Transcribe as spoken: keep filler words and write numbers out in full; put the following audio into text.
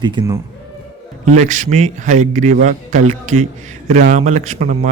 ഇരിക്കുന്നു. ലക്ഷ്മി, ഹയഗ്രീവ, കൽക്കി, രാമലക്ഷ്മണന്മാർ.